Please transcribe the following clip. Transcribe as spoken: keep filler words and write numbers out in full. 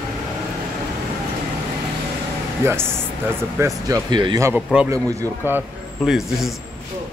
Yes, that's the best job here. You have a problem with your car, please, this is.